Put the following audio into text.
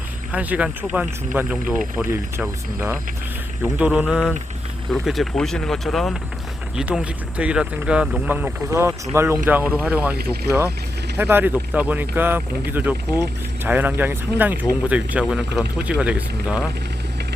1시간 초반 중반 정도 거리에 위치하고 있습니다. 용도로는 이렇게 이제 보이시는 것처럼 이동식 주택이라든가 농막 놓고서 주말 농장으로 활용하기 좋고요. 해발이 높다 보니까 공기도 좋고 자연환경이 상당히 좋은 곳에 위치하고 있는 그런 토지가 되겠습니다.